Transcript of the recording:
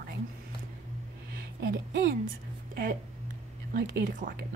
And it ends at like 8 o'clock at night.